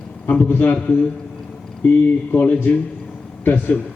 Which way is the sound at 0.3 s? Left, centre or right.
Left.